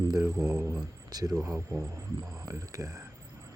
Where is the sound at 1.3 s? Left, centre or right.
Centre.